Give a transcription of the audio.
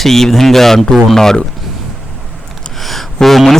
ఈ విధంగా అంటూ ఉన్నాడు. ఓ ముని.